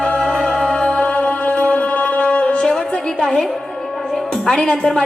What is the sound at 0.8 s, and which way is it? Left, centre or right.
Music, left.